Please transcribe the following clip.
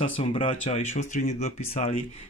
Są bracia i siostry nie dopisali.